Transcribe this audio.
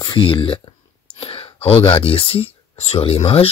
Fil. Regardez ici sur l'image.